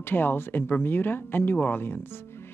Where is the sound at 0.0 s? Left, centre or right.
Left.